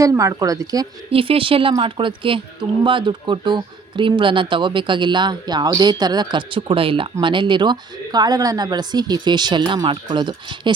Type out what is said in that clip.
ಮಾಡ್ಕೊಳ್ಳೋದಕ್ಕೆ, ಈ ಫೇಶಿಯಲ್ನ ಮಾಡ್ಕೊಳ್ಳೋದಕ್ಕೆ ತುಂಬ ದುಡ್ಡು ಕೊಟ್ಟು ಕ್ರೀಮ್ಗಳನ್ನು ತಗೋಬೇಕಾಗಿಲ್ಲ, ಯಾವುದೇ ಥರದ ಖರ್ಚು ಕೂಡ ಇಲ್ಲ. ಮನೆಯಲ್ಲಿರೋ ಕಾಳುಗಳನ್ನು ಬಳಸಿ ಈ ಫೇಶಿಯಲ್ನ ಮಾಡ್ಕೊಳ್ಳೋದು.